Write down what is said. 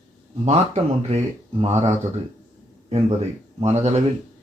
மாற்றம் ஒன்றே மாறாதது என்பதை மனதளவில்.